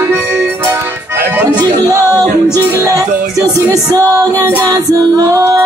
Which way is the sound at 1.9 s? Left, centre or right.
Right.